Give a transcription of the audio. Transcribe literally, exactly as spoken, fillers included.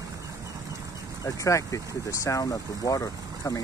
Attracted to the sound of the water coming.